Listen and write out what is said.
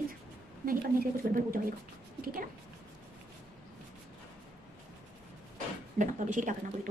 नहीं करने से कुछ गड़बड़ हो जाएगा, ठीक है ना। डरना क्या करना बोले तो।